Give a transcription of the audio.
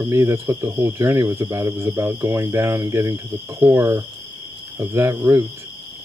For me, that's what the whole journey was about. It was about going down and getting to the core of that root.